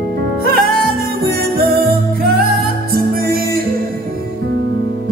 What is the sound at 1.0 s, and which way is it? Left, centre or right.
Music, right.